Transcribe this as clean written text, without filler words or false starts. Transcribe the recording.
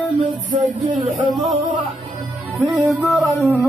متسجل حضوره في قرى.